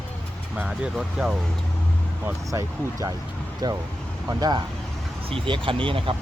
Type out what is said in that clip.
มาด้วยรถเจ้า มอเตอร์ไซค์คู่ใจเจ้า Honda CTX คันนี้นะครับ